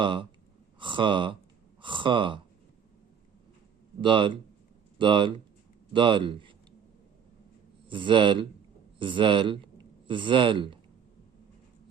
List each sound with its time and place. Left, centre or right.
0.0 s speech: centre
4.0 s speech: centre
7.9 s speech: centre